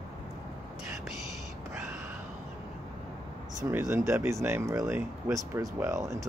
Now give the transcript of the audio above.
Debbie Brown. For some reason, Debbie's name really whispers well into